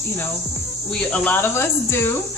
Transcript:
You know, a lot of us do.